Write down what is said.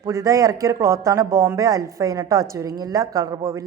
പുതിയതായി ഇറക്കിയൊരു ക്ലോത്താണ് ബോംബെ അൽഫൈൻ കേട്ടോ. ചുരുങ്ങില്ല, കളർ പോവില്ല.